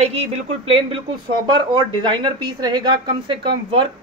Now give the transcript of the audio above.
आएगी, बिल्कुल प्लेन, बिल्कुल सोबर और डिजाइनर पीस रहेगा, कम से कम वर्क।